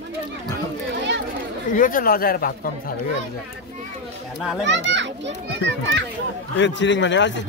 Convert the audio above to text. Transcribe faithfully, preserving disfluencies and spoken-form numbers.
यो चाहिँ लजाएर भात कम खाएको यो चाहिँ। यो छिरिङ भने।